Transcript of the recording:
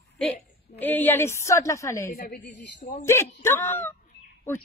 É i alé sot la falèz. É navé dé zistoir. Té tan,